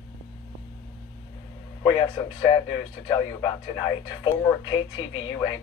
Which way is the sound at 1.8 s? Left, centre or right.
Centre.